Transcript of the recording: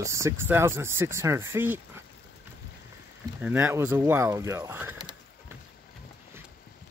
6,600 feet, and that was a while ago.